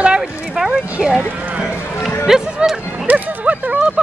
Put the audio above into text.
What I would do if I were a kid. This is what they're all about.